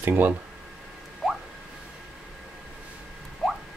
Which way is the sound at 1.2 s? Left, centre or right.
Centre.